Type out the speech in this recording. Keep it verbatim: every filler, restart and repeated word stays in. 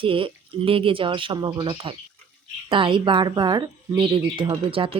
লেগে যাওয়ার সম্ভাবনা থাকে, তাই বারবার নেড়ে দিতে হবে যাতে।